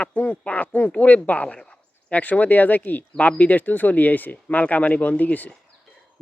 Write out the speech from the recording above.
পু পা পু, তোরে বাবা রে বাবা। এক সময় দেয়া যায় কি বাপ বিদেশ তুন চলি আইছে, মাল কামানি বন্দি গেছে।